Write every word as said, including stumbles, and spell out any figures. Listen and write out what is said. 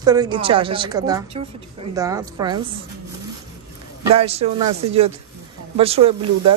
И чашечка, да. Чашечка. Да, от Friends. Дальше у нас идет большое блюдо.